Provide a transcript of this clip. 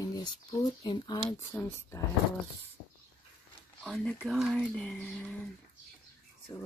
And just put and add some styles on the garden. So